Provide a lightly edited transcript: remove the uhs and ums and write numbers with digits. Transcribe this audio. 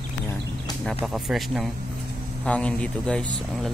Yan, napaka-fresh ng hangin dito guys. Ang